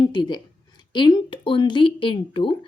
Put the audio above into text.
ಎಂಟಿದೆ. 8 ಒಂದ್ಲಿ 8.